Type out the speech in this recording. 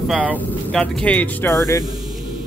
Out. Got the cage started.